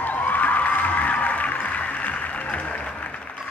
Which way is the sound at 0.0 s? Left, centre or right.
Left.